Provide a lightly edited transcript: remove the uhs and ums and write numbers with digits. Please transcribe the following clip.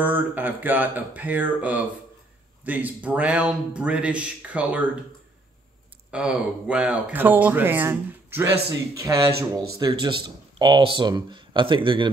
I've got a pair of these brown British colored, oh wow, kind of dressy casuals. They're just awesome. I think they're going to